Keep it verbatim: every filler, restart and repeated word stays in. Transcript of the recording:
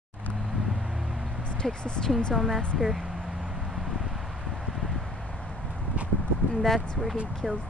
It's Texas Chainsaw Massacre. And that's where he kills.